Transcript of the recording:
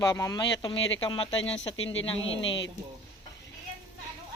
Ba, mamaya tumirik ang mata niyan sa tindi ng init.